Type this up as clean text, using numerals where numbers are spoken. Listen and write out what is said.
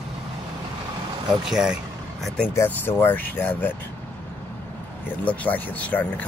Okay, I think that's the worst of it. It looks like it's starting to come.